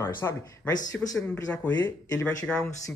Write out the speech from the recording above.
Sabe? Mas se você não precisar correr, ele vai chegar a uns